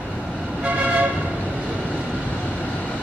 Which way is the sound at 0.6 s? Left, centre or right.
Right.